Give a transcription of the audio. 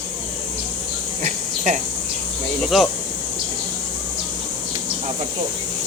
Mainit. Puso. Apat po.